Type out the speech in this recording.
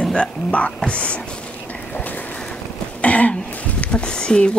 In the box. Let's see.